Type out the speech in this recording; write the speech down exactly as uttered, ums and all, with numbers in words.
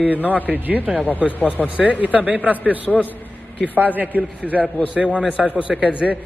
Não acreditam em alguma coisa que possa acontecer e também para as pessoas que fazem aquilo que fizeram com você, uma mensagem que você quer dizer.